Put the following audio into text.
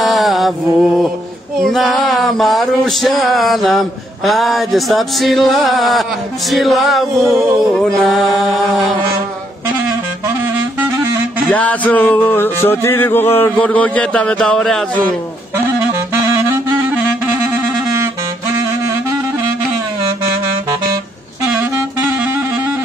Βουνά, Μαρουσιάνα μ', άιντε στα ψηλά, ψηλά βουνά. Γεια σου, Σωτήρη Γοργοκέτα, με τα ωραία σου.